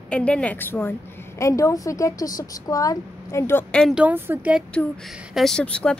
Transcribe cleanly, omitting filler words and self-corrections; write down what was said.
in the next one. And don't forget to subscribe, and don't forget to subscribe.